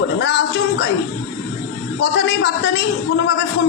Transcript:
মানে আচমকাই, কথা নেই বার্তা নেই, কোনোভাবে ফোন।